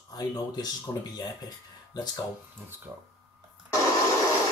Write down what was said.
I know this is going to be epic. Let's go. Let's go.